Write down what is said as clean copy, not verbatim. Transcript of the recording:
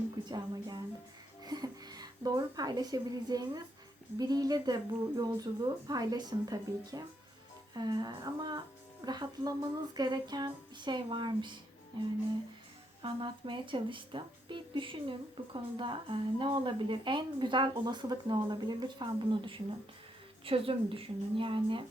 Kucağıma geldi. Doğru paylaşabileceğiniz biriyle de bu yolculuğu paylaşın tabii ki. Ama rahatlamanız gereken bir şey varmış. Yani anlatmaya çalıştım. Bir düşünün bu konuda ne olabilir? En güzel olasılık ne olabilir? Lütfen bunu düşünün. Çözüm düşünün. Yani.